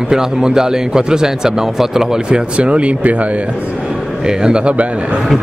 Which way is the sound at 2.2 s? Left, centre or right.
Right.